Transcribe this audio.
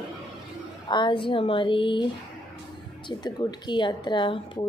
आज हमारी चित्रकूट की यात्रा।